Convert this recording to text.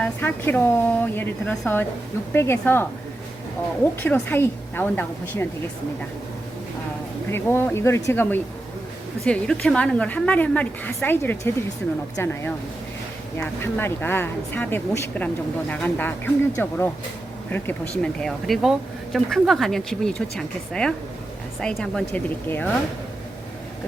4kg 예를 들어서 600에서 5kg 사이 나온다고 보시면 되겠습니다. 그리고 이거를 제가 뭐 보세요. 이렇게 많은 걸 한 마리 한 마리 다 사이즈를 재드릴 수는 없잖아요. 약 한 마리가 한 450g 정도 나간다. 평균적으로 그렇게 보시면 돼요. 그리고 좀 큰 거 가면 기분이 좋지 않겠어요? 자, 사이즈 한번 재드릴게요.